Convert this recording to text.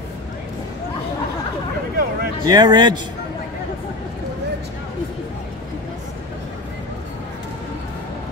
Here we go, Reg. Yeah, Reg.